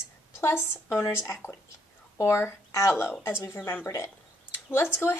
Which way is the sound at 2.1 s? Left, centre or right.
Left.